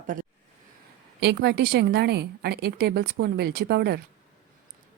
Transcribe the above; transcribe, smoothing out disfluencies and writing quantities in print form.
एक वाटी शेंगदाणे आणि 1 टेबलस्पून वेलची पावडर.